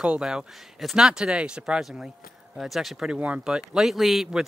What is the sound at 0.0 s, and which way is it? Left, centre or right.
Speech, centre.